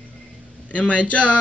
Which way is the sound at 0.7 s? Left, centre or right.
Left.